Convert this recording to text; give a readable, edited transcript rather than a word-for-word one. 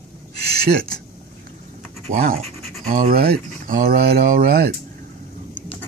Shit. Wow. All right. All right. All right.